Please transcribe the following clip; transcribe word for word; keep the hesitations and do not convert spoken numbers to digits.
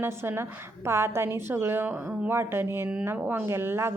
असं ना पात आणि सगळं वाटण हे ना वांग्याला लाग.